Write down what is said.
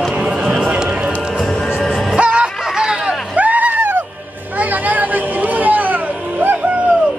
¡Me gané la vestidura!